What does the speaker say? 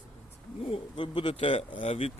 Ну, ви будете від.